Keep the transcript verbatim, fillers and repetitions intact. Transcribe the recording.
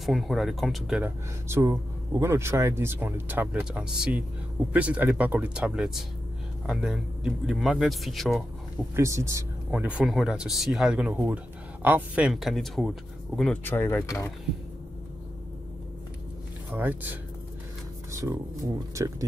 Phone holder, they come together. So we're going to try this on the tablet and see. We'll place it at the back of the tablet, and then the, the magnet feature, we'll place it on the phone holder to see how it's going to hold. How firm can it hold? We're going to try it right now. All right, so we'll take the